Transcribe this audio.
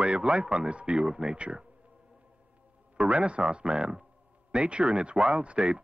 Way of life on this view of nature. For Renaissance man, nature in its wild state